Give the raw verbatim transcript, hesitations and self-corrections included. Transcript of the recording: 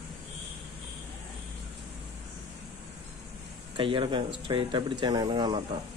കൈയടക്കം സ്ട്രെയിറ്റാ പിടിച്ചാണ് കാണാട്ടോ.